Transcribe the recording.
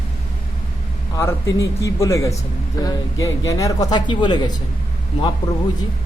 আর তিনি কি বলে গেছেন যে জ্ঞানের কথা কি বলে গেছেন মহাপ্রভুজি?